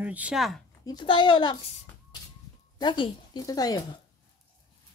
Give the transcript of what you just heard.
Siya. Dito tayo, Lux. Lucky, dito tayo.